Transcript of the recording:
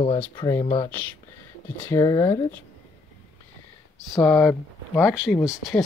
Has pretty much deteriorated. So I actually was